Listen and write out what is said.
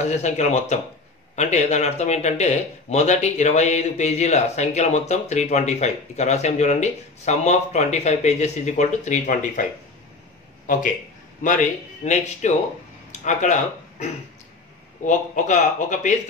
సహజ సంఖ్యల మొత్తం అంటే దాని అర్థం ఏంటంటే మొదటి 25 పేజీల సంఖ్యల మొత్తం 325. ఇక్కడ రాసాం చూడండి, sum of 25 pages is equal to 325. Okay, మరి నెక్స్ట్ అక్కడ ఒక పేజ్.